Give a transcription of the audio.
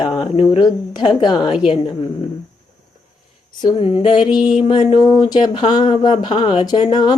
अनुरुद्धगायनम्। सुन्दरी मनोजभावभाजना।